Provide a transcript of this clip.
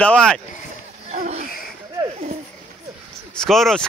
Давай. Скорость.